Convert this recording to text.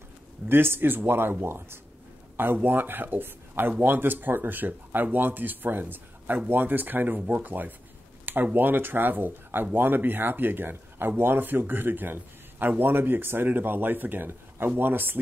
This is what I want. I want health. I want this partnership. I want these friends. I want this kind of work life. I want to travel. I want to be happy again. I want to feel good again. I want to be excited about life again. I want to sleep.